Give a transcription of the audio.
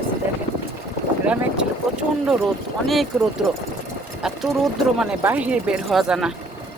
দেখেন গ্রামে অ্যাকচুয়ালি প্রচণ্ড রোদ, অনেক রৌদ্র, এত রৌদ্র মানে বাইরে বের হওয়া যায় না।